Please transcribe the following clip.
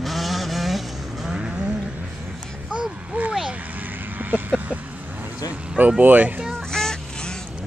Oh boy. Oh boy.